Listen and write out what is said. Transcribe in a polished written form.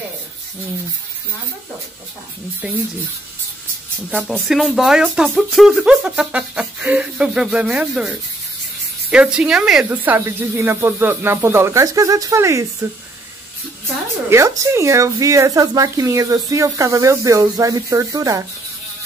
É. Nada dói, papai. Entendi. Então tá bom. Se não dói, eu topo tudo. O problema é a dor. Eu tinha medo, sabe, de vir na podóloga. Acho que eu já te falei isso. Sério? Eu tinha. Eu via essas maquininhas assim, eu ficava, meu Deus, vai me torturar.